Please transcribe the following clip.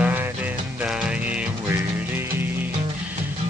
And I am weary.